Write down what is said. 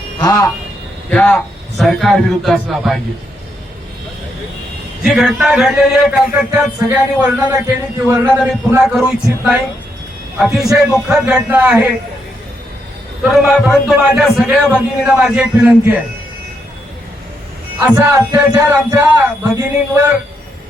हा त्या सरकार विरुद्ध असला पाहिजे. जी घटना घडलेली आहे कलकत्त्यात, सगळ्यांनी वर्णन केली, ती वर्णन मी पुन्हा करू इच्छित नाही. अतिशय दुःखद घटना आहे. परंतु माझ्या सगळ्या भगिनींना माझी एक विनंती आहे, असा अत्याचार आमच्या भगिनींवर.